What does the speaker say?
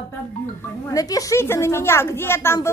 Напишите на меня, где я там.